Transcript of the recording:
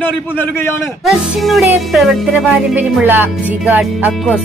മുന്നറിയിപ്പ് നൽകുകയാണ്. വർഷങ്ങളുടെ പ്രവർത്തന പാരമ്പര്യമുള്ള ജിഗാർഡ് അക്വാ.